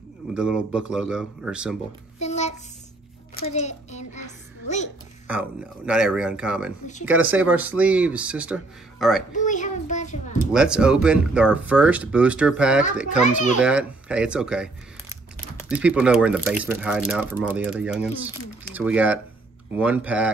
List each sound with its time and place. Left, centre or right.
0.3 s speech: centre
2.1 s a sound: centre
3.3 s a child's voice: centre
5.3 s speech: centre
9.3 s a sound: left
10.5 s speech: centre
13.2 s a child's voice: left
13.6 s speech: centre